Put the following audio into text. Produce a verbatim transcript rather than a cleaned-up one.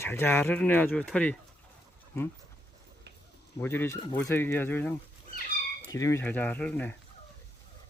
잘잘 흐르네 아주 털이. 응? 모질이 모색이 아주 그냥 기름이 잘잘 흐르네.